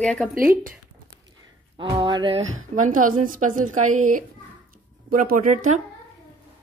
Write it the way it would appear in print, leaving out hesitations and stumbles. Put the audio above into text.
गया कंप्लीट। और 1000 पजल का ये पूरा पोर्ट्रेट था।